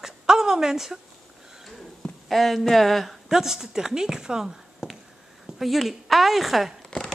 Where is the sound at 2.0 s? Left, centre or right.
Centre.